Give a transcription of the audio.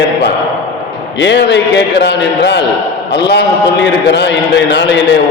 கேட்பான். ஏன் அதை கேட்கிறான் என்றால், அல்லாஹ் சொல்லியிருக்கிறான், இன்றைய நாளையிலே.